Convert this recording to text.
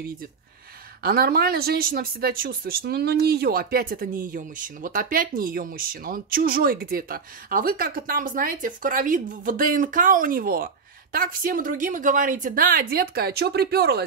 Видит. А нормальная женщина всегда чувствует, что ну не ее, опять это не ее мужчина. Вот опять не ее мужчина, он чужой где-то. А вы как там, знаете, в крови, в ДНК у него. Так всем другим и говорите: да, детка, что приперлась?